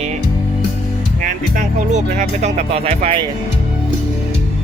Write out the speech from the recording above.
งานติดตั้งเข้ารูปนะครับ ไม่ต้องตัดต่อสายไฟ